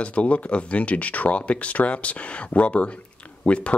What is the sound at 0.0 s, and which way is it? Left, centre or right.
Speech, left.